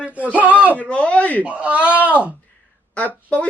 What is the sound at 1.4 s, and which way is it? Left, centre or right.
Speech, right.